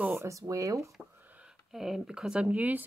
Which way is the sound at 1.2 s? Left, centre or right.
Right.